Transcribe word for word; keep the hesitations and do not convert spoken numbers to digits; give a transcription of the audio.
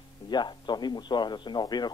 ja, toch niet moet zorgen dat ze nog weer een